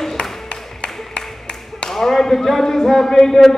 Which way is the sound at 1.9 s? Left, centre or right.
Centre.